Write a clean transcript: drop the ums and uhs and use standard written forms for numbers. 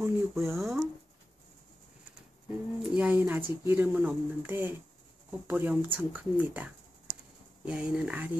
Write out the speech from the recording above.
홍이고요. 이 아이는 아직 이름은 없는데 꽃볼이 엄청 큽니다. 이 아이는 알이.